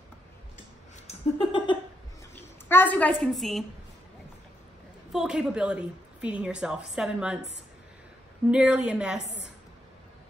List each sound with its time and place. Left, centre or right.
1.0 s a sound: left
2.3 s a woman's voice: centre
5.1 s a woman's voice: centre
8.5 s a woman's voice: centre